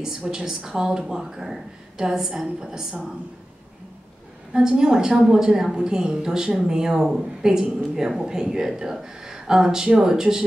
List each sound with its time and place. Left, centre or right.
0.0 s a woman's voice: centre
4.6 s a woman's voice: centre